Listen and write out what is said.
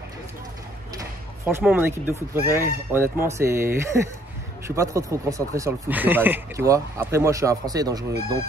Franchement, mon équipe de foot préférée, honnêtement, c'est... Je suis pas trop trop concentré sur le foot de base, tu vois. Après, moi, je suis un Français, donc